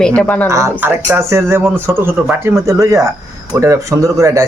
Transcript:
এটা বানানো হয়েছে। আর আরেকটা আছে যেমন ছোট ছোট বাটির মধ্যে লইয়া ওটা সুন্দর করে।